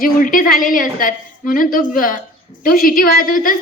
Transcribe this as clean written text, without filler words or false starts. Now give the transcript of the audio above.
उलटे झालेले असतात, म्हणून तो शिटी वाजवतच.